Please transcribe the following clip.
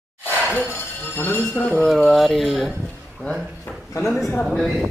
వారి.